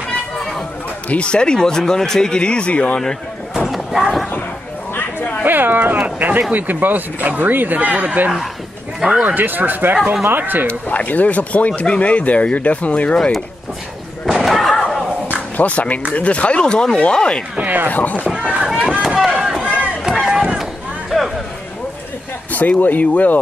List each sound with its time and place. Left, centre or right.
1.0 s speech: left
3.5 s a sound: centre
5.4 s speech: right
10.7 s speech: left
14.2 s slam: centre
15.5 s speech: left
17.6 s speech: right
17.9 s speech: left
18.4 s run: right
19.0 s run: centre
19.6 s run: right
20.0 s run: centre
21.1 s a sound: centre
22.5 s speech: left